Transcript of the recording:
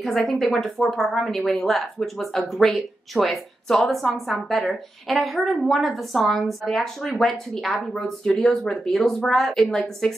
Because I think they went to 4-part harmony when he left, which was a great choice. So all the songs sound better. And I heard in one of the songs, they actually went to the Abbey Road Studios where the Beatles were at in like the 60s.